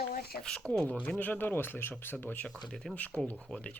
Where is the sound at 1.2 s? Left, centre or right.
Left.